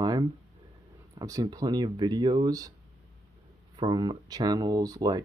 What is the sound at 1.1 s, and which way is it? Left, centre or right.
Speech, centre.